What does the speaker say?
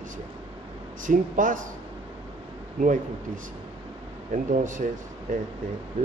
Sin paz no hay justicia. Entonces,